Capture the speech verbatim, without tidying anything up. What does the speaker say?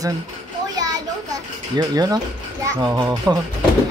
Oh yeah, I know that. You, you know? Yeah. Oh.